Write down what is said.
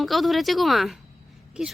লঙ্কাও ধরেছে গো মা, কি।